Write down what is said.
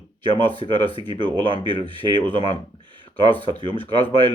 Cemal sigarası gibi olan bir şeyi o zaman gaz satıyormuş. Gaz.